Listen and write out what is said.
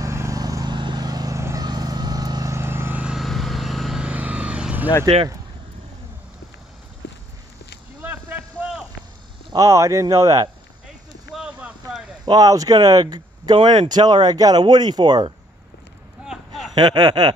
Not there. She left at 12. Oh, I didn't know that. 8 to 12 on Friday. Well, I was going to go in and tell her I got a Woody for her.